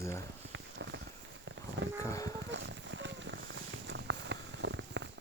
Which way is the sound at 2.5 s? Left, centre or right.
Right.